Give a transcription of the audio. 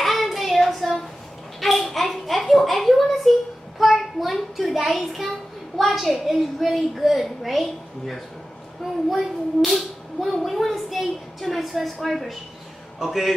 End the video, so if you want to see part 1 to Daddy's account, watch it. It's really good, right? Yes, sir. What we want to say to my subscribers? Okay.